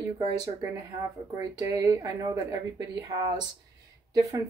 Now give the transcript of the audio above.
You guys are going to have a great day. I know that everybody has different